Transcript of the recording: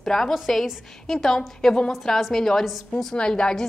para vocês, então eu vou mostrar as melhores funcionalidades.